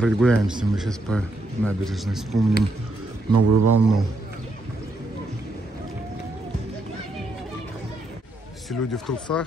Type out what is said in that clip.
Прогуляемся мы сейчас по набережной, вспомним новую волну. Все люди в трусах.